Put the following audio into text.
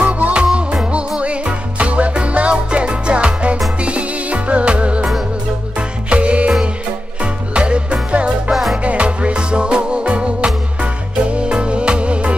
To every mountain top and steeple. Hey, let it be felt by every soul. Hey.